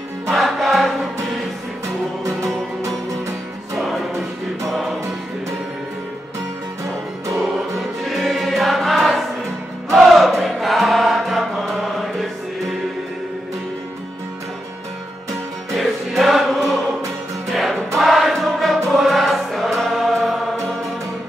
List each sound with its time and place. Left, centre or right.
0.3 s music: centre
2.2 s music: right
7.7 s music: centre
15.7 s music: centre
19.8 s choir: centre